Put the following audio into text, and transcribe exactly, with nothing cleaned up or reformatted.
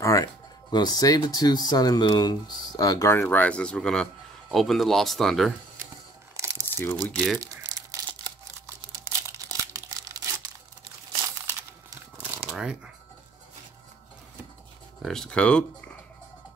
All right, we're gonna save the two Sun and Moons, uh, Guardian Risings. We're gonna open the Lost Thunder. Let's see what we get. All right. There's the code.